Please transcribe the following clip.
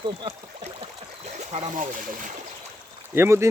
Fada mog. Emo.